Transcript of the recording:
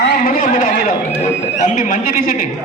மெதுவா மெதுவா மெதுவா. தம்பி மஞ்சள் டிஷர்ட்.